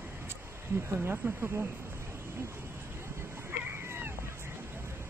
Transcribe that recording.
Непонятно кого.